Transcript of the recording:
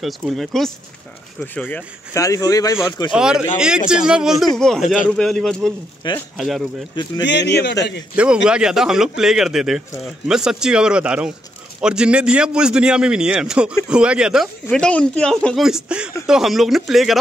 School में। खुश? हाँ, खुश हो गया, तारीफ हो गई भाई, बहुत खुश हो गया। और एक चीज मैं बोल दूं, वो 1000 रुपए वाली बात बोल दूं, 1000 रुपए जो तुमने दिए नहीं अब तक। देखो हुआ क्या था, हम लोग प्ले करते थे, मैं सच्ची खबर बता रहा हूँ, और जिनने दिए वो इस दुनिया में भी नहीं है। तो हुआ क्या था बेटा, उनकी आंखों को भी, तो हम लोग ने प्ले करा।